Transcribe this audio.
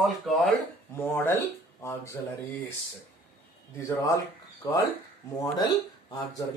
All called modal auxiliaries. These are all called modal auxiliaries.